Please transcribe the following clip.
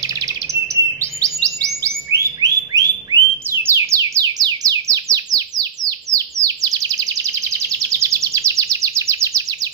(no speech)